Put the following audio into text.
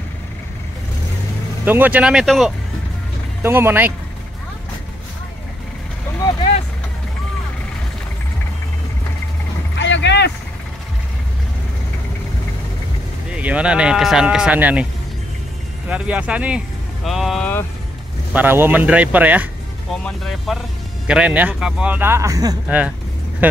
Tunggu Cenami, tunggu. Tunggu mau naik. Tunggu, guys. Ayo, guys. Jadi gimana nih kesan-kesannya nih? Luar biasa nih. Para woman driver ya. Woman driver. Keren ya. Kapolda.